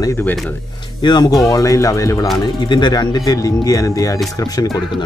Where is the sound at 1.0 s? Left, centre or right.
Centre.